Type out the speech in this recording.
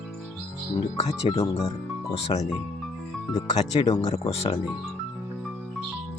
दुःखाचे डोंगर कोसळले, दुःखाचे डोंगर कोसळले.